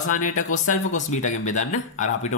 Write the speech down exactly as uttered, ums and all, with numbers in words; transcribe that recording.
අවසානයේට cos alpha cos beta ගෙන් බෙදන්න. අර අපිට.